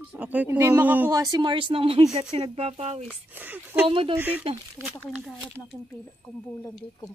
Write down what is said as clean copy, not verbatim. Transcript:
Okay, Hindi makakuha si Mars ng mangga at nagpapawis. Kuha mo daw, tita. Tagat ako naghahanap ng kumbulan dito.